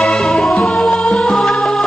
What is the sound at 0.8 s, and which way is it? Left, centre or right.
Music, centre.